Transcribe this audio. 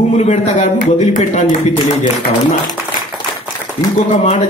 భూములు పెడతా కాదు వదిలిపెట్టా అని చెప్పి తెలియజేస్తా ఉన్నా. ఇంకొక మాట.